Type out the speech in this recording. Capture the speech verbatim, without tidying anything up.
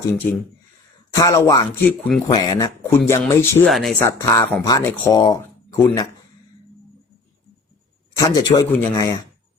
จริงๆ ถ้าระหว่างที่คุณแขวนนะคุณยังไม่เชื่อในศรัทธาของพระในคอคุณนะ ท่านจะช่วยคุณยังไงอะ